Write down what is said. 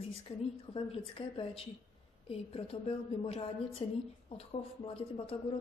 Získaný chovem v lidské péči. I proto byl mimořádně cenný odchov mláďat bataguro.